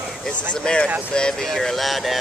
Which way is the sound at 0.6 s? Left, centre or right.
Centre.